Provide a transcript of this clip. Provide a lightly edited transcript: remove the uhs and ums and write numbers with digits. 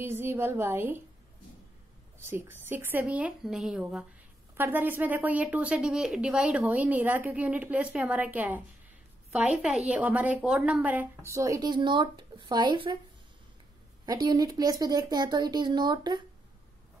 Divisible by 6, 6 से भी ये नहीं होगा। फर्दर इसमें देखो ये 2 से डिवाइड हो ही नहीं रहा क्योंकि यूनिट प्लेस पे हमारा क्या है, 5 है, ये हमारा एक ऑड नंबर है, so it is not 5। At unit place पे देखते हैं तो it is not.